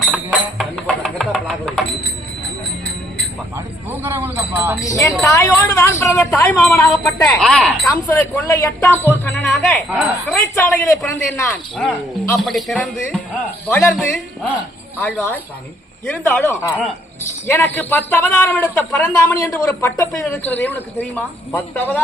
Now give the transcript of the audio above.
என் தாயோடு தான் பிறந்த தாய் மாமனாகப்பட்ட கம்சனை கொல்ல 8ஆம் போர் கண்ணனாக சிறைச்சாலையிலே பிறந்தேன் நான். அப்படி பிறந்து வளர்ந்து ஆழ்வார் இருந்தாலும் எனக்கு 10 அவதாரம் எடுத்த பரந்தாமன் என்று ஒரு பட்டப்பெயர் இருக்கிறதே, உனக்கு தெரியுமா? 10 அவதாரம்.